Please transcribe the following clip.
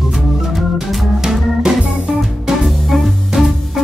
(no speech)